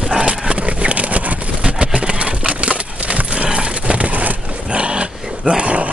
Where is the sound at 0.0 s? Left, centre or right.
Centre.